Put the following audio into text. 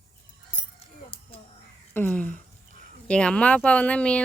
எங்கள் அம்மா அப்பாவும் தான் மீன்.